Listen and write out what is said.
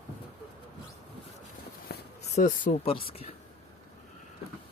Все суперське.